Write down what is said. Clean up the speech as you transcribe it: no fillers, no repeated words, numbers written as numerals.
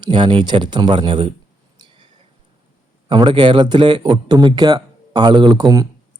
ഞാൻ ഈ ചരിത്രം പറഞ്ഞത്. നമ്മുടെ കേരളത്തിലെ ഒട്ടുമിക്ക ആളുകൾക്കും